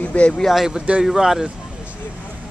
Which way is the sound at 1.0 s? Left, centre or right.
Centre.